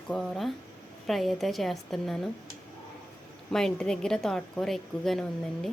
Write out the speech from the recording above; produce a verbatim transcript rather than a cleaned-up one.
కూర ఫ్రై అయితే చేస్తున్నాను. మా ఇంటి దగ్గర తోటకూర ఎక్కువగానే ఉందండి.